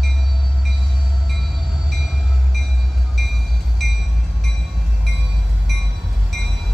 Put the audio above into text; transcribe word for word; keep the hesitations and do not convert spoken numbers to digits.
(no speech)